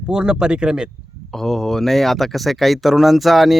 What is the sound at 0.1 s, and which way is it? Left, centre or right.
Speech, centre.